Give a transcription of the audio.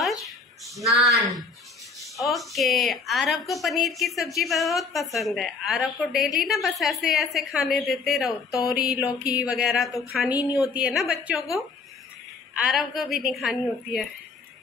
और नान। ओके, आरव को पनीर की सब्जी बहुत पसंद है। आरव को डेली ना बस ऐसे ऐसे खाने देते रहो, तोरी लौकी वगैरह तो खानी नहीं होती है ना बच्चों को, आरव को भी नहीं खानी होती है।